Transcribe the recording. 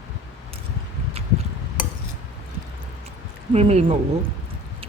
ไม่มีหมู